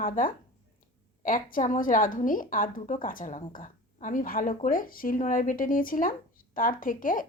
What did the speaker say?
আদা, 1 চামচ রাঁধুনি আর দুটো কাঁচা লঙ্কা। আমি ভালো করে শিলনোড়ায় বেটে নিয়েছিলাম, তার থেকে।